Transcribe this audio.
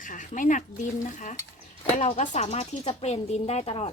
ค่ะ ไม่หนักดินนะคะ แล้วเราก็สามารถที่จะเปลี่ยนดินได้ตลอด